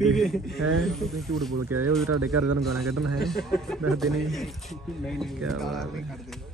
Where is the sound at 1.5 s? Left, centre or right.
Right.